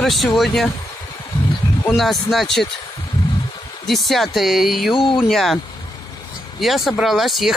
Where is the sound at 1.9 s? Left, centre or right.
Centre.